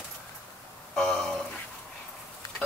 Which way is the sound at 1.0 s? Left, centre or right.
Centre.